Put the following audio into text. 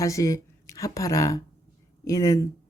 다시 합하라. 이는